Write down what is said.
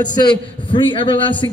Let's say free everlasting.